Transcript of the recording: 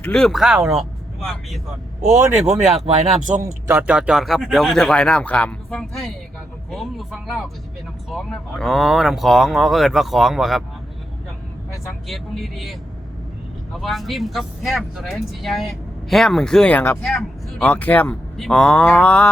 ลืมข้าวเนาะ ว่ามีส่วน โอ้นี่ผมอยากว่ายน้ำทรงจอดจอดจอดครับ เดี๋ยวผมจะว่ายน้ำคำ อยู่ฝั่งไทยนี่ก็น้ำโขงอยู่ฝั่งลาวก็สิเป็นน้ำของนะ อ๋อน้ำของอ๋อก็เอิดว่าของบ่ครับ ยังไปสังเกตตรงนี้ดีระหว่างริมกับแคมตัวไหนมันสิใหญ่ แฮมมันคืออย่างครับ แคมคือ อ๋อแคมอ๋อ